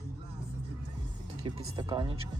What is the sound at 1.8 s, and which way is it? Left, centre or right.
Speech, centre.